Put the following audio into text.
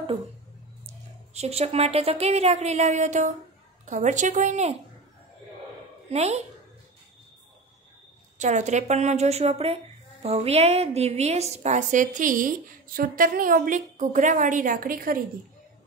ખોટું. શિક્ષક માટે તો કેવી રાખડી લાવ્યો હતો, ખબર છે કોઈને? નહીં? ચાલો, 53માં જોશું આપણે. ભવ્યાએ દિવ્યેશ પાસેથી સૂતરની ઓબ્લિક ઘૂઘરાવાળી રાખડી ખરીદી.